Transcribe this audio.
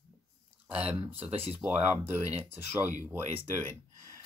So this is why I'm doing it, to show you what it's doing.